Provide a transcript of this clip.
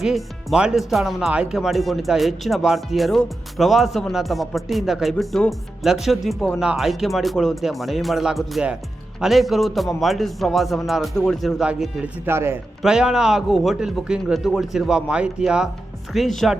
ಮಾಲ್ಡೀವ್ಸ್ ತಾಣವನ್ನು ಆಯ್ಕೆ ಮಾಡಿಕೊಂಡಿದ್ದ ಹೆಚ್ಚಿನ ಭಾರತೀಯರು ಪ್ರವಾಸವನ್ನು ತಮ್ಮ ಪಟ್ಟಿಯಿಂದ ಕೈಬಿಟ್ಟು ಲಕ್ಷದ್ವೀಪವನ್ನು ಆಯ್ಕೆ ಮಾಡಿಕೊಳ್ಳುವಂತೆ ಮನವಿ ಮಾಡಲಾಗುತ್ತಿದೆ. ಅನೇಕರು ತಮ್ಮ ಮಾಲ್ಡೀವ್ಸ್ ಪ್ರವಾಸವನ್ನು ರದ್ದುಗೊಳಿಸಿರುವುದಾಗಿ ತಿಳಿಸಿದ್ದಾರೆ. ಪ್ರಯಾಣ ಹಾಗೂ ಹೋಟೆಲ್ ಬುಕಿಂಗ್ ರದ್ದುಗೊಳಿಸಿರುವ ಮಾಹಿತಿಯ ಸ್ಕ್ರೀನ್ಶಾಟ್.